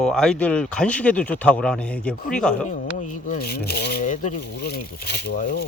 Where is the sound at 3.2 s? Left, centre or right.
Left.